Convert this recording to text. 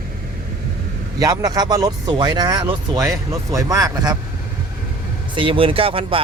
ย้ำนะครับว่ารถสวยนะฮะ รถสวย รถสวยมากนะครับ 49,000 บาท.